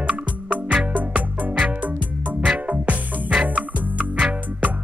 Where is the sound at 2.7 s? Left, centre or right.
Right.